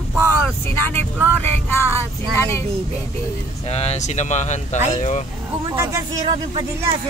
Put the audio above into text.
Po, si Nanay Floreng, si Nanay Baby. Yan, sinamahan tayo. Pumunta dyan si Robin Padilla, si